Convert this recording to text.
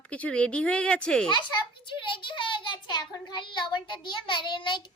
কিছু রেডি হয়ে গেছে? হ্যাঁ, সবকিছু রেডি হয়ে গেছে। এখন খালি লবণটা দিয়ে ম্যারিনেট।